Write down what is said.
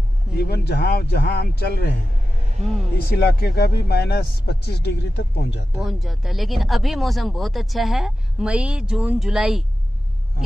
Even जहाँ जहाँ हम चल रहे हैं इस इलाके का भी -25 डिग्री तक पहुंच जाता है। पहुंच जाता है। लेकिन अभी मौसम बहुत अच्छा है, मई जून जुलाई।